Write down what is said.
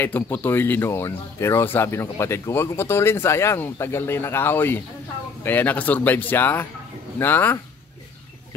Itong putulin noon. Pero sabi ng kapatid ko, huwag ko putulin, sayang. Tagal na yung nakahoy. Kaya nakasurvive siya na.